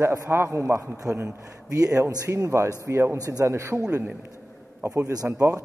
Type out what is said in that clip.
Erfahrung machen können, wie er uns hinweist, wie er uns in seine Schule nimmt, obwohl wir sein Wort